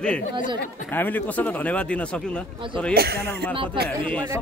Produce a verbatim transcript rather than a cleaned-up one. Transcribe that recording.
हजुर। हामीले कसैलाई धन्यवाद दिन सक्यौँ न, तर यस च्यानल मार्फतै हामी।